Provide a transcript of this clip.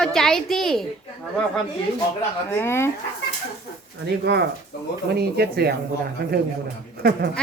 าใจติ ว่าความจริง เออ อันนี้ก็ มณีเจ็ดแสงพุ่นนะทั้งเทิงพุ่นนะ